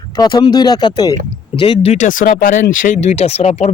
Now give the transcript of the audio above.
প্রথম দুই রাকাতে যেই দুইটা সূরা পারেন সেই দুইটা সূরা পড়বেন।